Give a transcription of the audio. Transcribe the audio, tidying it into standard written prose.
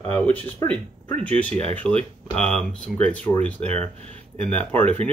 which is pretty juicy, actually. Some great stories there in that part. If you're new